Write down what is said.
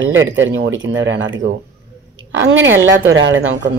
കല്ലെടുത്തെറിഞ്ഞ് ഓടിക്കുന്നവരാണ് അധികവും. അങ്ങനെയല്ലാത്ത ഒരാളെ നമുക്കൊന്ന്.